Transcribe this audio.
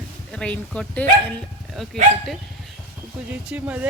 Raincoat ഒക്കെ ഇട്ടിട്ട് കുക്കു ചേച്ചിയും അതെ.